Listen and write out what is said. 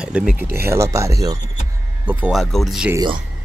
Let me get the hell up out of here before I go to jail.